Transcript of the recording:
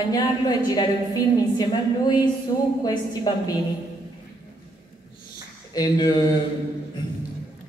Accompagnarlo e girare un film insieme a lui su questi bambini. And